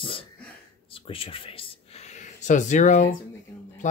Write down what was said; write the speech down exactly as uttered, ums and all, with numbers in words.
Squish your face. So zero.